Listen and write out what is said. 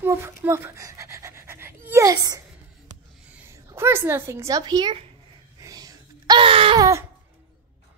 Come up, come up. Yes! Of course nothing's up here. Ah!